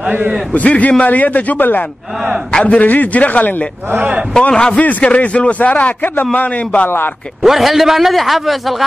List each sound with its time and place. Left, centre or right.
0.6 s a man's voice: left
4.3 s a man's voice: centre
7.4 s a man's voice: centre